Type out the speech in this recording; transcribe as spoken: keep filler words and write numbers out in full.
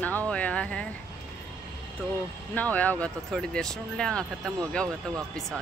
ना होया है तो ना होया होगा तो थोड़ी देर सुन लिया, ख़त्म हो गया होगा तो वापस आ।